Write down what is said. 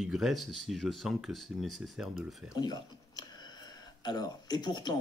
Digresse si je sens que c'est nécessaire de le faire. On y va. Alors, et pourtant,